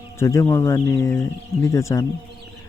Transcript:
যদিও মজা নিয়ে নিতে চান।